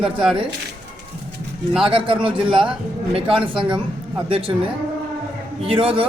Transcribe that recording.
చారి, నాగర్ కర్నూలు జిల్లా మెకానిక్ సంఘం అధ్యక్షుడిని. ఈరోజు